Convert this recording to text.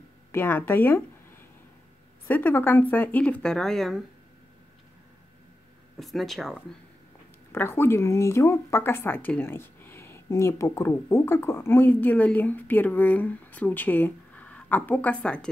Пятая с этого конца или вторая сначала. Проходим в нее по касательной, не по кругу, как мы сделали в первом случае, а по касательной.